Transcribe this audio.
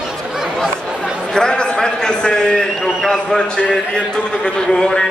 В крайна сметка се оказва, че ние тук, докато говорим,